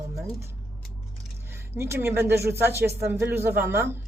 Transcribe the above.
Moment. Niczym nie będę rzucać, jestem wyluzowana.